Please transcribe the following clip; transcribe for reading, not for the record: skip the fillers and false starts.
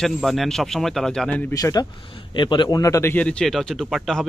বা নেন সবসময়, তারা জানেন বিষয়টা। এরপরে ওড়নাটা দেখিয়ে দিচ্ছি, এটা হচ্ছে দুপাট্টা হবে।